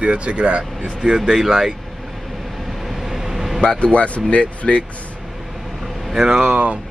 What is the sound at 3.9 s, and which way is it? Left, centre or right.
Speech, left.